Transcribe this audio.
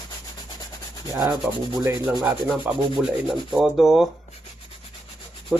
Yan, pabubulain lang natin ang pabubulain ng todo.